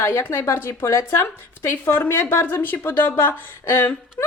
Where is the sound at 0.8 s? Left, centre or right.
Left.